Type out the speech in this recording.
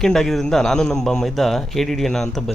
Weekend ಆಗಿದ್ದರಿಂದ ನಾನು ನಮ್ಮ ಬಾಮೈದ ADD ಅಣ್ಣ ಅಂತ.